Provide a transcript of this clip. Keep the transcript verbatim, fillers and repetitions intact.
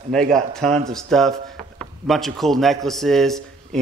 And they got tons of stuff, a bunch of cool necklaces.